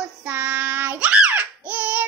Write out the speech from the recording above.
Side.